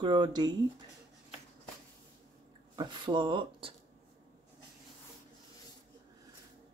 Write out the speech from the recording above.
Grow Deep, Afloat.